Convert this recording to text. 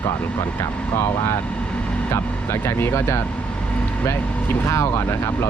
ก่อนกลับก็ว่ากลับหลังจากนี้ก็จะ แวะกินข้าวก่อนนะครับเรา